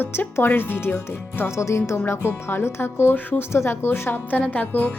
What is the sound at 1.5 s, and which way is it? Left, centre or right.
Speech, left.